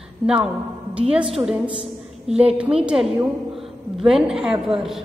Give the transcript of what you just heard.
Now, dear students, let me tell you, whenever